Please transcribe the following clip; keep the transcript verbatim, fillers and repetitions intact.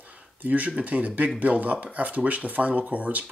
They usually contain a big build-up, after which the final chords